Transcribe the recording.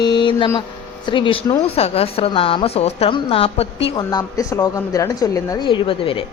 നമ. ശ്രീ വിഷ്ണു സഹസ്രനാമ സ്തോത്രം 41-ാമത്തെ ശ്ലോകം മുതലാണ് ചൊല്ലുന്നത്, 70 വരെ.